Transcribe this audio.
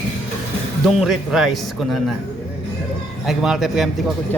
Dongrit rice, kunana. Ay, gumaltay pa ko.